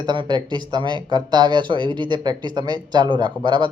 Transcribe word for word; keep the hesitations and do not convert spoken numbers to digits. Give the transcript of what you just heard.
તમે પ્રેક્ટિસ તમે કરતા આવ્યા છો એવી રીતે પ્રેક્ટિસ તમે ચાલુ રાખો, બરાબર.